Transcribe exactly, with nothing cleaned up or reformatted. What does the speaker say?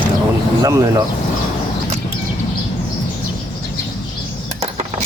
เอาน้ำเลยเนาะ